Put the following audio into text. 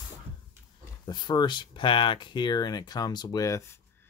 The first pack here, and it comes with